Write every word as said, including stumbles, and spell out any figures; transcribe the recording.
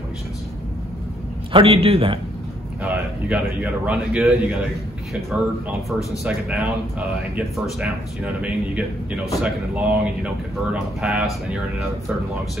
Situations. How do you do that? Uh, you gotta you gotta run it good. You gotta convert on first and second down uh, and get first downs. You know what I mean? You get you know second and long, and you don't convert on a pass, and then you're in another third and long situation.